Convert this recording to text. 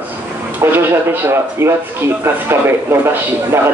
ご乗車電車は岩槻、春日部、野田市、長。